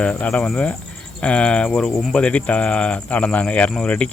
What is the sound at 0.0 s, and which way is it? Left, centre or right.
Speech, left.